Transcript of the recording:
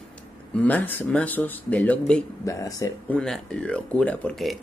Más mazos de Logbait va a ser una locura porque